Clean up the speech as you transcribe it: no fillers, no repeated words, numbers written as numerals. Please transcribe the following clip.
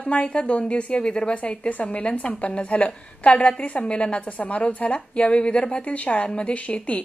यवतमाळ इथं 2 दिवसीय विदर्भ साहित्य संमेलन संपन्न झालं. काल रात्री संमेलनाचा समारोप झाला. यावेळी विदर्भातील शाळांमध्ये शेती.